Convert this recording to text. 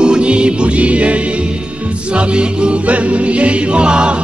Vůní budí jej, Slavíků ven jej volá.